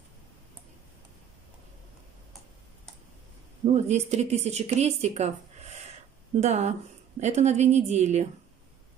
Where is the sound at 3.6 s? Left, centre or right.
Right.